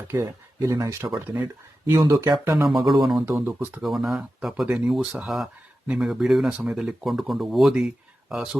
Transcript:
ಇಲ್ಲಿ ನಾನು ಇಷ್ಟಪಡ್ತೀನಿ. ಈ ಒಂದು ಕ್ಯಾಪ್ಟನ್ನ ಮಗಳು ಅನ್ನುವಂಥ ಒಂದು ಪುಸ್ತಕವನ್ನ ತಪ್ಪದೆ ನೀವು ಸಹ ನಿಮಗೆ ಬಿಡುವಿನ ಸಮಯದಲ್ಲಿ ಕೊಂಡುಕೊಂಡು ಓದಿ.